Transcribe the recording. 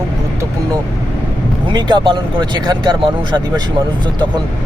গুরুত্বপূর্ণ ভূমিকা পালন করেছে। এখানকার মানুষ, আদিবাসী মানুষজন তখন।